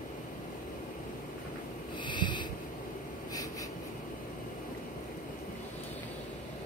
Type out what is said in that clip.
(no speech)